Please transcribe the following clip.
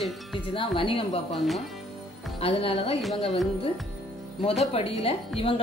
வச்சு தான் வணிகம் பார்ப்பாங்க. அதனால தான் இவங்க வந்து மொத படியில் இவங்க.